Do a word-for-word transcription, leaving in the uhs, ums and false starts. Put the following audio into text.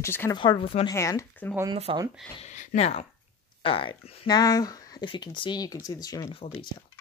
Which is kind of hard with one hand, because I'm holding the phone. Now, alright, now, if you can see, you can see the stream in full detail.